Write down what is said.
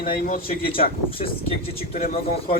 Najmłodszych dzieciaków, wszystkie dzieci, które mogą chodzić.